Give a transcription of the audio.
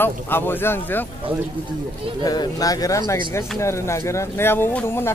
आब'जों आंजों ना गोरान नागिरगासिनो आरो ना गोरान। नै आब'बो दंमोन।